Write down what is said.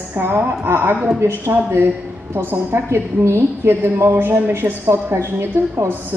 A Agrobieszczady to są takie dni, kiedy możemy się spotkać nie tylko z